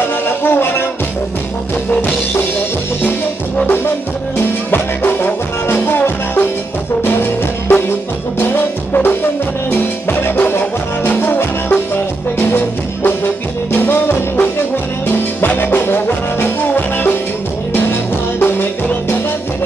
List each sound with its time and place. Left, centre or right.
0.4 s music: left
4.4 s music: left
7.0 s music: left
18.4 s music: left